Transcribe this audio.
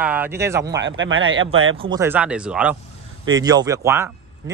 Những cái dòng máy, cái máy này em về em không có thời gian để rửa đâu, vì nhiều việc quá.